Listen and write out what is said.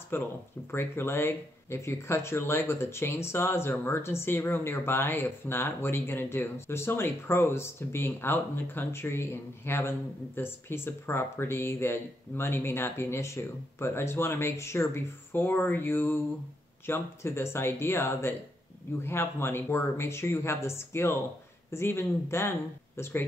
Hospital, you break your leg. If you cut your leg with a chainsaw, is there an emergency room nearby? If not, what are you going to do? There's so many pros to being out in the country and having this piece of property that money may not be an issue. But I just want to make sure before you jump to this idea that you have money, or make sure you have the skill, because even then, this great